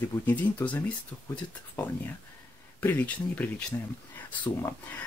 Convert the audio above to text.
Будний день, то за месяц уходит вполне приличная, неприличная сумма.